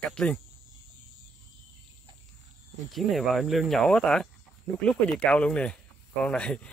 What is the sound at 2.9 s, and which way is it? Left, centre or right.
Speech, centre.